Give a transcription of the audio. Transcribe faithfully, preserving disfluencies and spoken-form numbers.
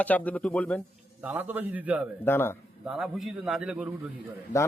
চাপ দেবে একটু বলবেন? দানা তো বেশি দিতে হবে। দানা। দানা ভুসি না দিলে গরু উঠবে কি করে? দানা।